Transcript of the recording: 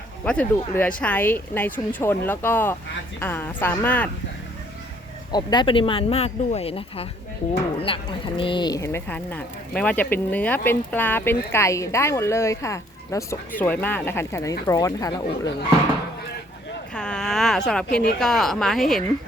วัสดุเหลือใช้ในชุมชนแล้วก็ สามารถ อบได้ปริมาณมากด้วยนะคะโอ้หนักนะคะนี่เห็นไหมคะหนัก ไม่ว่าจะเป็นเนื้อเป็นปลาเป็นไก่ได้หมดเลยค่ะ แล้วสวยมากนะคะขณะนี้ร้อนค่ะแล้วอุเลย ค่ะสำหรับคลิปนี้ก็มาให้เห็น